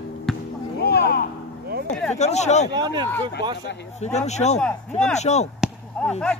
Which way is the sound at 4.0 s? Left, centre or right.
Left.